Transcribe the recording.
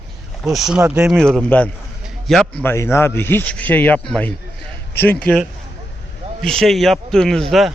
Boşuna demiyorum ben. Yapmayın abi. Hiçbir şey yapmayın. Çünkü bir şey yaptığınızda